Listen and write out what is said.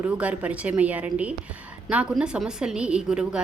గురువు గారు పరిచయం అయ్యారండి. నాకున్న సమస్యల్ని ఈ గురువు గారు.